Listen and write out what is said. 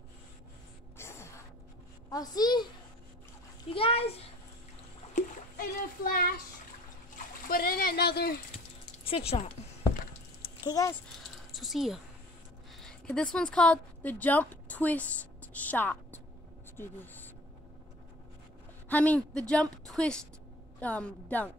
I'll see you guys in a flash, but in another trick shot. Okay, guys, so see ya. Okay, this one's called the jump twist shot. Let's do this. I mean, the jump twist dunk.